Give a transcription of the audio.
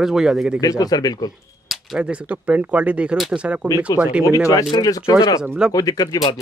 वही आ जाएगी, देखिए। बिल्कुल सर, बिल्कुल। गाइस देख सकते हो प्रिंट क्वालिटी देख रहे हो, इतने सारे आपको मिक्स क्वालिटी मिलने वाली है। ले सकते हो सर आप, मतलब कोई दिक्कत की बात नहीं।